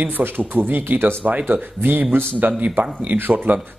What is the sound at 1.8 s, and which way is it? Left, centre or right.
Speech, right.